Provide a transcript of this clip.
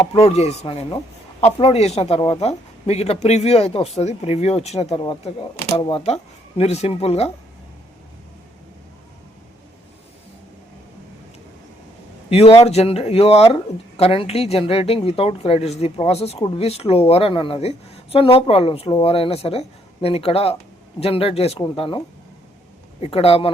Upload చేసిన నేను. Upload చేసిన తర్వాత మీకు ఇట్లా ప్రివ్యూ అయితే వస్తుంది. ప్రివ్యూ వచ్చిన తర్వాత మీరు సింపుల్గా you are currently generating without credits, the process could be slower అని అన్నది. So no problem, slower అయినా సరే నేను ఇక్కడ జనరేట్ చేసుకుంటాను. ఇక్కడ మన.